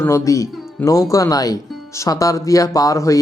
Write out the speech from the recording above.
নদী, নৌকা নাই, সাঁতার দিয়া পার।